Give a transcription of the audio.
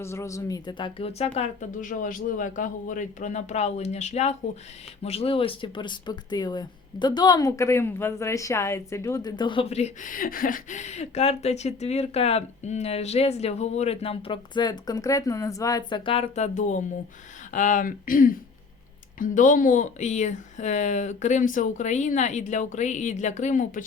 Зрозуміти. Так, і оця карта дуже важлива, яка говорить про направлення шляху, можливості, перспективи. Додому Крим возвращається, люди добрі. Карта четвірка жезлів говорить нам про це, конкретно називається карта дому. Дому і Крим — це Україна, і для України, і для Криму.